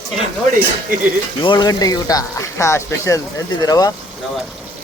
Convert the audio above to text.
ನೋಡಿ. 7 ಗಂಟೆಗೆ ಊಟ ಸ್ಪೆಷಲ್ ಎಂತಿದ್ದೀರವ?